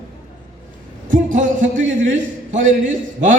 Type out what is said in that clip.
Kul hakkı yediniz, haberiniz var.